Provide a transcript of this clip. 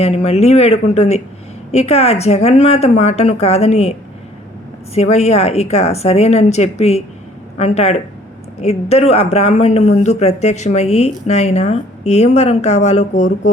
అని మళ్ళీ వేడుకుంటుంది. ఇక జగన్మాత మాటను కాదని శివయ్య ఇక సరేనని చెప్పి అంటాడు. ఇద్దరు ఆ బ్రాహ్మణుని ముందు ప్రత్యక్షమయ్యి, నాయన ఏం వరం కావాలో కోరుకో.